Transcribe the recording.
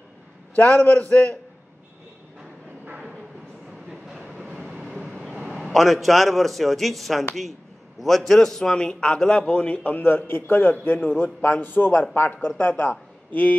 4 વર્ષે અને 4 વર્ષે હજી જ શાંતિ. વજ્રસ્વામી આગલા ભવની અંદર એક જ અધ્યાયનું રોજ 500 વાર પાઠ કરતા હતા. એ.